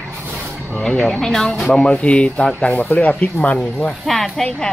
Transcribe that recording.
อ๋ออย่าง ให้น้อง บางทีต่างจังหวัดเขาเรียกว่าพริกมันว่า ค่ะใช่ค่ะ